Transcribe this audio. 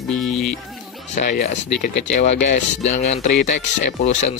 Saya sedikit kecewa guys dengan Tritex Evolution.